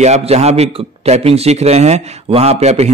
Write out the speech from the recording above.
आप जहां भी टाइपिंग सीख रहे हैं वहां पे आप।